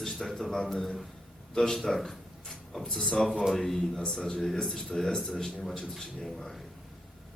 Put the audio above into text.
Jesteś traktowany dość tak obcesowo i na zasadzie jesteś to jesteś, nie macie to cię nie ma.